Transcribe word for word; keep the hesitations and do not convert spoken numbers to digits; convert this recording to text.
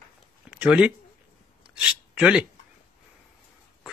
Jolie. Şşt, Jolie.